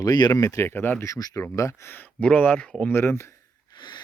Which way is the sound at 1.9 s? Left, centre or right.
Centre.